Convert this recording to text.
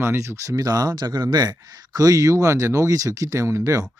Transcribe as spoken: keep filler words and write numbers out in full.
많이 죽습니다. 자, 그런데 그 이유가 이제 녹이 적기 때문인데요.